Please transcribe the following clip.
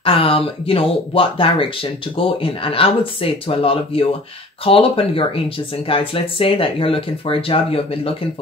you know, what direction to go in. And I would say to a lot of you, call upon your angels and guides. Let's say that you're looking for a job. You have been looking for